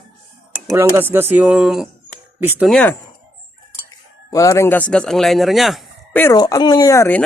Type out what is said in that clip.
Walang gasgas yung piston niya. Wala rin gasgas ang liner niya. Pero ang nangyayari,